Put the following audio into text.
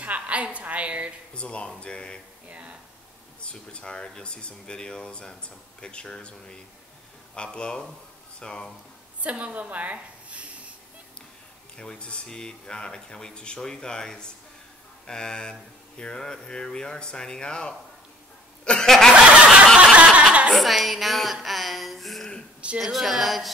I'm tired. It was a long day. Yeah. Super tired. You'll see some videos and some pictures when we upload. So some of them are. Can't wait to see. I can't wait to show you guys. And here we are signing out. Signing out as Jilla.